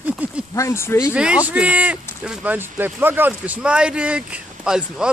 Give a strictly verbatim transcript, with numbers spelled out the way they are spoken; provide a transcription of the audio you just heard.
Mein Schwächen. Schwee, Schwee, damit mein bleibt locker und geschmeidig. Alles in Ordnung.